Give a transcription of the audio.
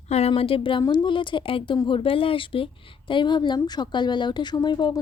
আর আমাদের ব্রাহ্মণ বলেছে একদম ভোরবেলা আসবে, তাই ভাবলাম সকালবেলা উঠে সময় পাবো।